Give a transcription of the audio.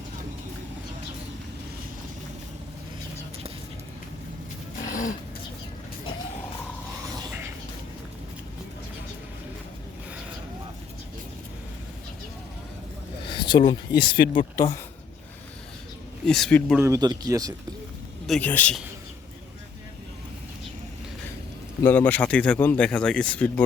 চলুন স্পিড বোটের ভিতর কি আছে দেখে আসি। আপনারা আমার সাথেই থাকুন, দেখা যাক স্পিড বোট।